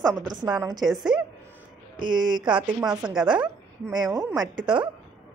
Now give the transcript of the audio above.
సముద్ర స్నానం చేసి, ఈ కార్తీక మాసం కదా, మేము మట్టితో.